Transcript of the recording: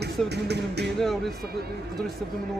تستافد منهم المدينة ولا يقدروا يستافدوا منهم.